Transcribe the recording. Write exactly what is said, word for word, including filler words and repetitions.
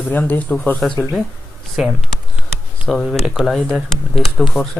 These two forces will be same. So we will equalize the, these two forces.